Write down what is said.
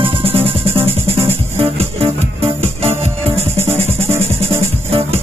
(no speech)